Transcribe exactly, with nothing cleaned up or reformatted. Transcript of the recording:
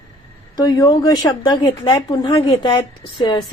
तो योग शब्द घेतलाय, पुन्हा घेतायत.